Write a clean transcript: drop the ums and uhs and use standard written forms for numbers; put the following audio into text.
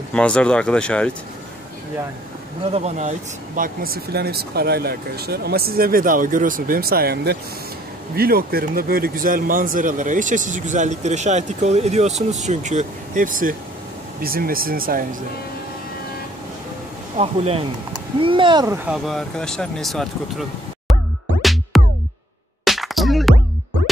Manzara da arkadaşa ait. Yani burada bana ait. Bakması filan hepsi parayla arkadaşlar. Ama size bedava görüyorsunuz benim sayemde. Vloglarımda böyle güzel manzaralara, iç açıcı güzelliklere şahitlik ediyorsunuz çünkü hepsi bizim ve sizin sayenizde. Ah ulan. Merhaba arkadaşlar. Neyse artık oturalım.